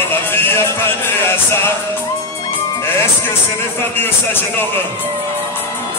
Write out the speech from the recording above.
La vie, y a pas de hasard. Est-ce que ce n'est pas mieux ça, jeune homme?